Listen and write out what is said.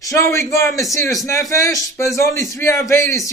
Sure, we can go on Mesiras Nefesh, but there's only three Averis.